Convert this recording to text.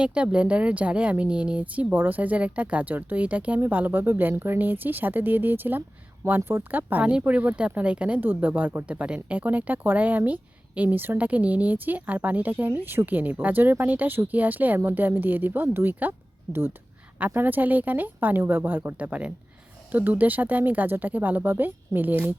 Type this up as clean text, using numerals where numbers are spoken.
একটা ব্লেন্ডারের জারে আমি নিয়ে নিয়েছি বড় সাইজের একটা গাজর। তো এটাকে আমি ভালোভাবে ব্লেন্ড করে নিয়েছি। সাথে দিয়ে দিয়েছিলাম 1/4 কাপ পানির পরিবর্তে আপনারা এখানে দুধ ব্যবহার করতে পারেন। এখন একটা কড়াইয়ে আমি এই মিশ্রণটাকে নিয়ে নিয়েছি আর পানিটাকে আমি শুকিয়ে নিব। গাজরের পানিটা শুকিয়ে আসলে এর মধ্যে আমি দিয়ে দিব 2 কাপ দুধ। আপনারা চাইলে এখানে পানিও ব্যবহার করতে পারেন। তো দুধের সাথে আমি গাজরটাকে ভালোভাবে মিলিয়ে নিচ্ছি।